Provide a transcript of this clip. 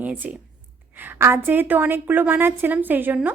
নিয়েছি। আর যেহেতু অনেকগুলো বানাচ্ছিলাম সেই জন্য।